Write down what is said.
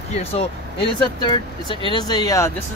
Here, so it is a third. This is.